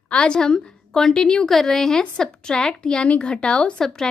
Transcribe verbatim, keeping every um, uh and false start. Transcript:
आज हम कंटिन्यू कर रहे हैं सब्ट्रैक्ट यानी घटाओ, सब्ट्रैक्ट।